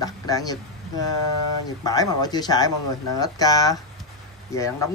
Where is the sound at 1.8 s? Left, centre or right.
Centre.